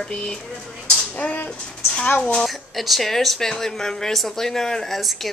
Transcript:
And a towel. A cherished family member, simply known as.